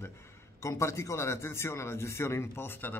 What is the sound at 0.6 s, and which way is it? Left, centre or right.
A man's voice, left.